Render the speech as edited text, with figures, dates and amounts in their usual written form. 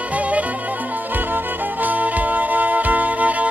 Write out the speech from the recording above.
(no speech)